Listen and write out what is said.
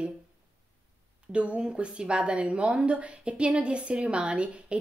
Dovunque si vada nel mondo è pieno di esseri umani e